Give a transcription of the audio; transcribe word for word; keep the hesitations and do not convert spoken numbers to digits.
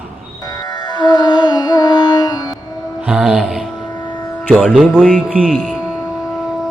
হ্যাঁ, চলে বই কি।